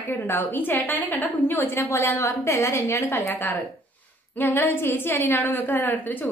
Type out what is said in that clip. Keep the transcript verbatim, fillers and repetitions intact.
ഉണ്ടാവും. ഈ ചേട്ടാനെ കണ്ട കുഞ്ഞു കൊച്ചിനെ പോലെയാന്ന് പറഞ്ഞിട്ട് എല്ലാവരും എന്നെയാണ് കളിയാക്കാറ്. ഞങ്ങൾ ചേച്ചി അനിയനാണോ എന്നൊക്കെ ഓരോരുത്തർ.